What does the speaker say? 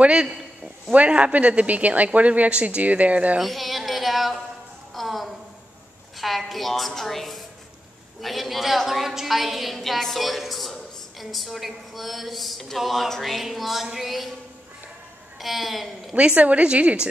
What happened at the beginning? Like, what did we actually do there, though? We handed out packets Laundry. We handed out hygiene packets and sorted clothes. And did laundry. And laundry. And Lisa, what did you do today?